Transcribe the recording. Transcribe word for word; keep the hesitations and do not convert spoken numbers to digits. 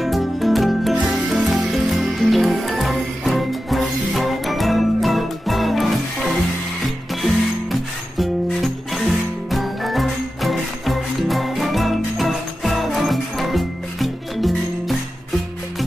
(no speech)